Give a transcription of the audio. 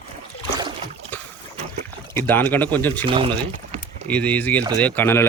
ఇది దానికంటే కొంచెం చిన్నగా ఉన్నది. ఇది ఈజీగా వెళ్తుంది. కణాలలో.